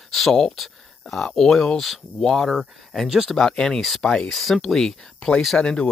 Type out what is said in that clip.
Salt, oils, water, and just about any spice. Simply place that into